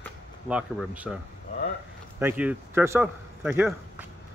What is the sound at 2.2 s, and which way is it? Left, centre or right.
Speech, centre.